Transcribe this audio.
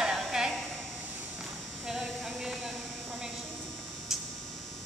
Okay? Kayla, come get in the formation.